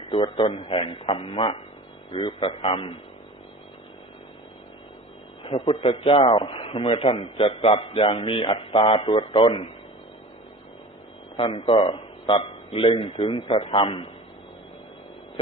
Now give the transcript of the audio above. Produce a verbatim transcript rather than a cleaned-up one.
ตัวตนแห่งธรรมะหรือพระธรรม พระพุทธเจ้าเมื่อท่านจะตรัสอย่างมีอัตตาตัวตน ท่านก็ตรัสเล็งถึงพระธรรม